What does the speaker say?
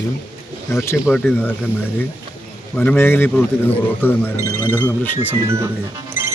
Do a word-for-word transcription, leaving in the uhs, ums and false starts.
രാഷ്ട്രീയ പാർട്ടി നേതാക്കന്മാർ, വനമേഖലയിൽ പ്രവർത്തിക്കുന്ന പ്രവർത്തകന്മാരുണ്ട്, വനസംരക്ഷണ സമിതി തുടങ്ങിയ.